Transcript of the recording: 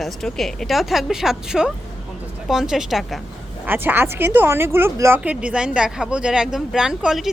Just okay, এটাও থাকবে 750 টাকা। আচ্ছা, আজ কিন্তু অনেকগুলো ব্লকের ডিজাইন দেখাবো, যারা একদম ব্র্যান্ড কোয়ালিটি।